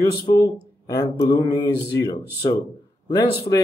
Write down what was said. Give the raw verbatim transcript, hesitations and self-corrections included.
Useful, and bloom is zero. So lens flare.